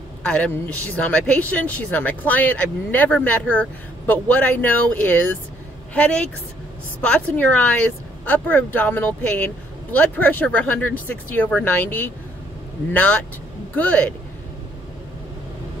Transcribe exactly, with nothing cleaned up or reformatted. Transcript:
I don't, she's not my patient. She's not my client. I've never met her. But what I know is headaches, spots in your eyes, upper abdominal pain, blood pressure of a hundred sixty over ninety, not good.